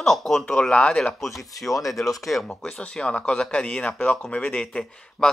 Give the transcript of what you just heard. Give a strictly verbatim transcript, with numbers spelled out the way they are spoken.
Controllare la posizione dello schermo, questo sia una cosa carina, però come vedete basta.